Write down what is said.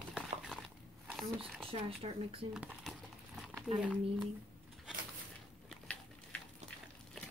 Should I start mixing? Yeah. I mean, kneading.